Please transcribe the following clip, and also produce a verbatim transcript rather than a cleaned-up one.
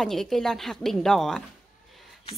Những cái cây lan hạc đỉnh đỏ ạ.